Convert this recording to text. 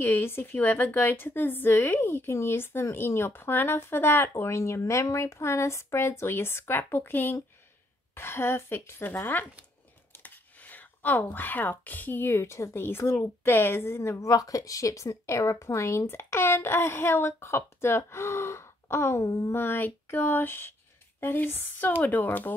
Use if you ever go to the zoo. You can use them in your planner for that, or in your memory planner spreads, or your scrapbooking. Perfect for that. Oh, how cute are these little bears in the rocket ships and aeroplanes and a helicopter. Oh my gosh, that is so adorable.